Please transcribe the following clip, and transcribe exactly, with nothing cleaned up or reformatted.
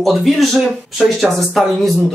Odwilży, przejścia ze stalinizmu do